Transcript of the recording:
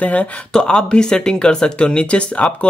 हैं, तो आप भी सेटिंग कर सकते हो। नीचे आपको।